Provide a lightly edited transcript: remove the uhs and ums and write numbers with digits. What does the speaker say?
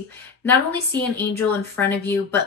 Not only see an angel in front of you, but